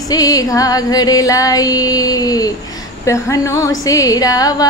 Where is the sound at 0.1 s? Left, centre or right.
Centre.